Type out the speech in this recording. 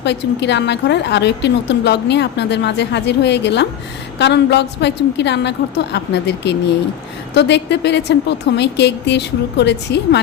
By চুমকি রান্নাঘরের আরও একটি নতুন ব্লগ নিয়ে আপনাদের মাঝে হাজির হয়ে গেলাম। কারণ ব্লগস বাই চুমকি রান্নাঘর তো আপনাদেরকে নিয়েই। তো দেখতে পেরেছেন প্রথমেই কেক দিয়ে শুরু করেছি।